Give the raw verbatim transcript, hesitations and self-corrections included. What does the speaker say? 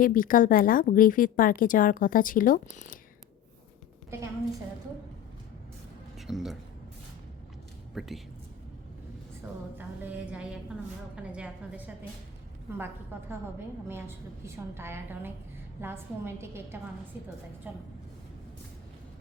বিকালবেলা গ্রিফিথ পার্কে যাওয়ার কথা ছিল। এটা কেমন হয়েছে রাতু? সুন্দর, প্রিটি। সো তাহলে যাই এখন আমরা ওখানে যাই, আপনাদের সাথে বাকি কথা হবে। আমি আসলে ভীষণ টায়ার্ড, অনেক লাস্ট মোমেন্টে কেকটা বানাইছি তো, তাই চলো।